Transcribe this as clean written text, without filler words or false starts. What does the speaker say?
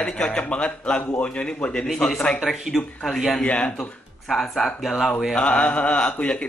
Ini cocok banget lagu Onyo ini buat jadi soundtrack hidup kalian untuk saat-saat galau ya. Aku yakin.